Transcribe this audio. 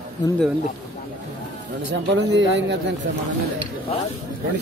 ఉంది ఉంది. రెండు చెంపలు ఉంది. ఏం కాదు సార్ మన మీద.